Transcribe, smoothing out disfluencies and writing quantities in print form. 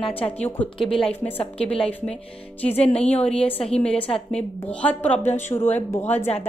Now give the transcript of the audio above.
चाहती हूँ खुद के भी लाइफ में, सबके भी लाइफ में। चीज़ें नहीं हो रही है सही मेरे साथ में, बहुत प्रॉब्लम शुरू है, बहुत ज़्यादा।